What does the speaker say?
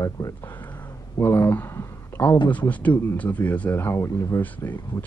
Records. Well, all of us were students of his at Howard University, which